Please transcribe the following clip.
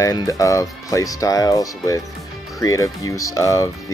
Of playstyles with creative use of